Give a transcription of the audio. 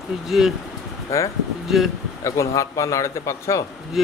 জি। হ্যাঁ? জি। এখন হাত পা নাড়াতে পারছো? জি।